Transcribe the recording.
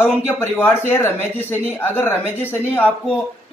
और उनके परिवार से रमेश जी सैनी। अगर रमेश जी सैनी आपको